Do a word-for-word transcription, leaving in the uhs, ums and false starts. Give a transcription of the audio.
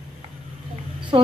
So.